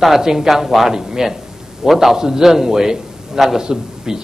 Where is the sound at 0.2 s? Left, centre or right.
Centre.